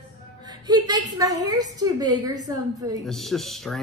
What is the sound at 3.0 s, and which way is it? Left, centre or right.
Speech, centre.